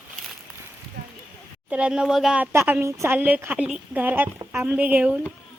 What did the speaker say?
मित्रांनो, बघा, आता आम्ही चाललोय खाली घरात आंबे घेऊन.